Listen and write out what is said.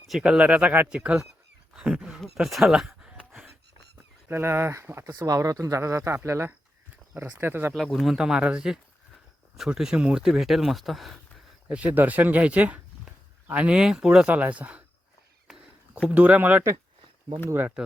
चिखलदऱ्याचा घाट चिखल. तर चला, आपल्याला आताच वावरातून जाता जाता आपल्याला रस्त्यातच आपला गुणवंत महाराजाची छोटीशी मूर्ती भेटेल मस्त. याचे दर्शन घ्यायचे आणि पुढं चालायचं. खूप दूर आहे मला वाटते, बम दूर आहे वाटतं.